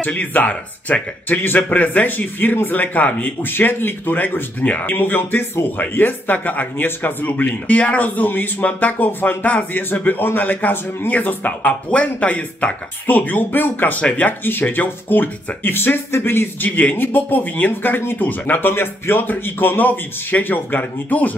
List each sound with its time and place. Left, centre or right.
0.0 s speech: left
3.5 s speech: left
4.9 s speech: left